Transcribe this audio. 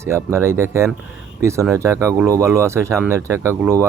আপনারাই দেখেন, পিছনের চাকাগুলো ভালো আছে, সামনের চাকাগুলো।